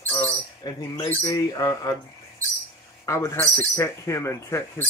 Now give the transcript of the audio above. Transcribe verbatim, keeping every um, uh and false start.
Uh, and he may be, uh, I, I would have to catch him and check his